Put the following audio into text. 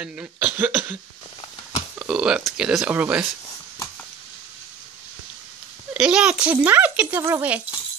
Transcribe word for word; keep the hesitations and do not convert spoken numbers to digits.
Let's get this over with. Let's not get over with.